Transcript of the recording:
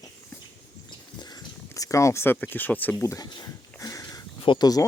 Цікаво все-таки, що це буде. Фотозона.